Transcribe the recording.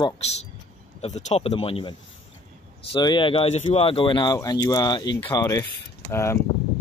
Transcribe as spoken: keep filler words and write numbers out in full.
Rocks of the top of the monument. So yeah, guys, if you are going out and you are in Cardiff, um,